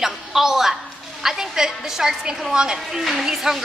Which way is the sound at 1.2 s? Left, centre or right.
Centre.